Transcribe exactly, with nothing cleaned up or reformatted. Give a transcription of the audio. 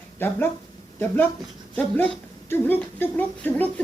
Cablak, cablak, cablak, cubluk, cubluk, cubluk.